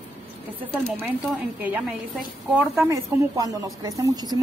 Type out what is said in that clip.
Este es el momento en que ella me dice, córtame. Es como cuando nos crece muchísimo.